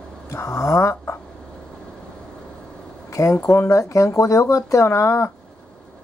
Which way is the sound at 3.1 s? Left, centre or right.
Left.